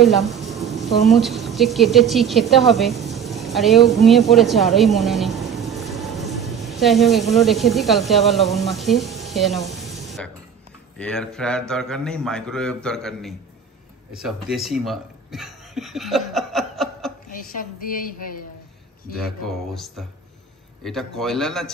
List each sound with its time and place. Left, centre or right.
0.0 s a woman's voice: centre
14.1 s a sound: centre
17.3 s a woman's voice: left
19.1 s a man's voice: centre